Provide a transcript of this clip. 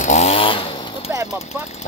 Not bad, motherfucker.